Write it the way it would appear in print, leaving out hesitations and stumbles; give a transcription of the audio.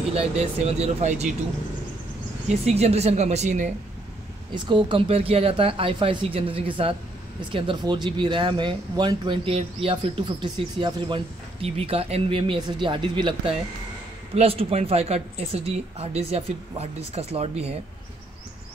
Elite Desk 705 G2। ये 6 generation का machine है। इसको कंपेयर किया जाता है i5 6 generation के साथ। इसके अंदर 4 GB RAM है, 128 या फिर 256 या फिर 1 TB का NVMe SSD hard disk भी लगता है, प्लस 2.5 का SSD hard disk या फिर हार्ड डिस्क का स्लॉट भी है।